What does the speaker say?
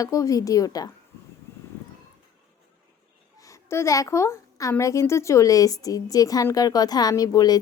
থাকো ভিডিওটা। তো দেখো আমরা কিন্তু চলে এসেছি যেখানকার কথা আমি বলে।